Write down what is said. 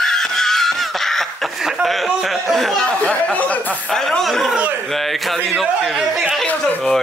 Hij wilde het nog gooien. Nee, ik ga het niet nog een keer doen. Hij ging zo.